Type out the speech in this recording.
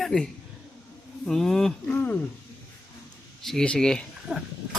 Yan eh. Sige, sige.